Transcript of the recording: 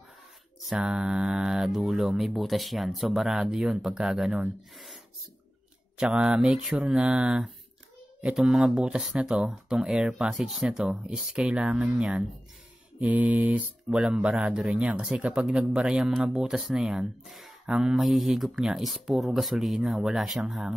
Sa dulo, may butas yan. So barado yun pagka ganon. Tsaka make sure na itong mga butas na to, itong air passage na to, is kailangan yan is walang barado rin yan. Kasi kapag nagbara yung mga butas na yan, ang mahihigop niya is puro gasolina, wala siyang hangin.